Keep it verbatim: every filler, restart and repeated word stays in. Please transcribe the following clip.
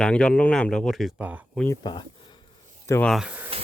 ดังย้อนลงน้ำแล้วบ่ถือป่าบ่มีป่า แต่ว่า